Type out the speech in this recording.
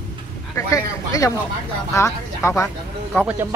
Cái dòng hả? Cột hả? Cột.